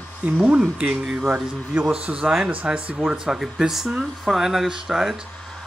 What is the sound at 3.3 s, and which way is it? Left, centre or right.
Speech, centre.